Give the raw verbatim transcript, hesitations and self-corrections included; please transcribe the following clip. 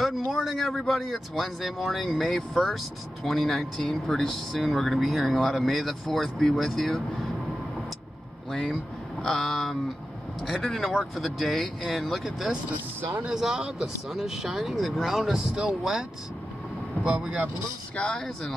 Good morning, everybody. It's Wednesday morning, May first, twenty nineteen. Pretty soon we're gonna be hearing a lot of May the fourth be with you. Lame. Um, headed into work for the day, and look at this. The sun is out. The sun is shining. The ground is still wet, but we got blue skies and